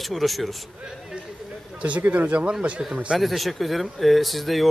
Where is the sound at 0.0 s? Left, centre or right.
Centre.